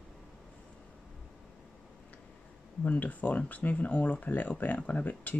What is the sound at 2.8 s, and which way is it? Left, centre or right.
Speech, left.